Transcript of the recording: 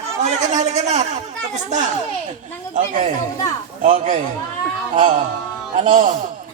Halika na, halika na. Tapos na. Okay. Okay. Ano?